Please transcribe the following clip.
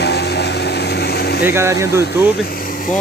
E aí, galerinha do YouTube,